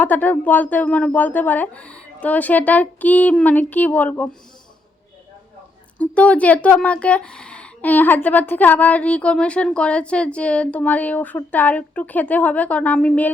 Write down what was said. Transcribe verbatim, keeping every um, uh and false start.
কথাটা বলতে মানে বলতে পারে, তো সেটার কি মানে কি বলবো। তো যেহেতু আমাকে হায়দ্রাবাদ থেকে আবার রিকমেন্ডেশন করেছে যে তোমার এই ওষুধটা আর একটু খেতে হবে, কারণ আমি মেল।